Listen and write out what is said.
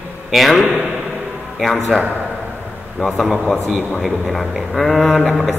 And answer ເນາະ. ສຳລັບຂໍ້ 4 ຂໍໃຫ້ລູກໃຫ້ຫຼານໄປອ່ານ ແລ້ວກໍໄປ